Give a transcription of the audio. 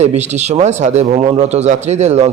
বৃষ্টির সময় ছাদে ভ্রমণরত যাত্রীদের লঞ্চ।